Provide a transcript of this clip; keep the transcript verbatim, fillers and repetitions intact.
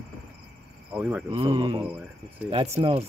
Oh, we might be able to fill them up all the way. Let's see. That smells.